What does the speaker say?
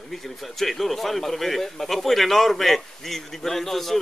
Mica li fa, cioè loro fanno il provvedimento, ma poi le norme di liberalizzazione.